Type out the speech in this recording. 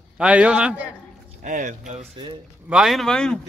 Aí eu, né? É, vai você. Vai indo, vai indo.